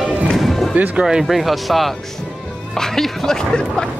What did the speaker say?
This girl ain't bring her socks. Why you looking like